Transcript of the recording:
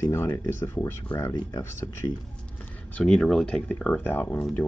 On it is the force of gravity, F sub g. So we need to really take the Earth out when we're doing.